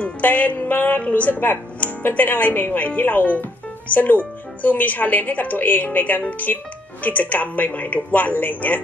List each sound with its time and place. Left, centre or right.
0.0 s speech: left
1.0 s speech: left